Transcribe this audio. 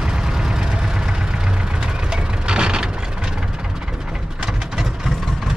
(no speech)